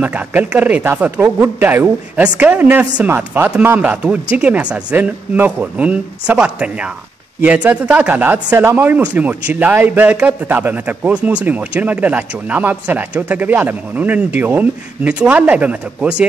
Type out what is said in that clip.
መካከል ቅሬታ ፈጥሮ ጉዳዩ እስከ ነፍስ ማጥፋት ማምራቱ እጅግ የሚያሳዝን መሆኑን። ሰባተኛ፣ የጸጥታ አካላት ሰላማዊ ሙስሊሞች ላይ በቀጥታ በመተኮስ ሙስሊሞችን መግደላቸውና ማቁሰላቸው ተገቢ አለመሆኑን እንዲሁም ንጹሐን ላይ በመተኮስ።